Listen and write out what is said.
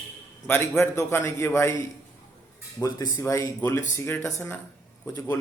বারিক ভাইয়ের দোকানে গিয়ে ভাই বলতেছি, ভাই গলিপ সিগারেট আছে না? বলছে।